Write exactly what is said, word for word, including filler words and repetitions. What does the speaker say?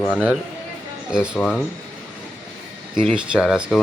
ওয়ানের S one তিরিশ চার আজকে।